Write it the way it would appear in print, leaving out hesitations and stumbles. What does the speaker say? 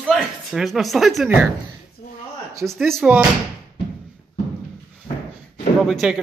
Slides. There's no slides in here. What's going on? Just this one. Probably take it.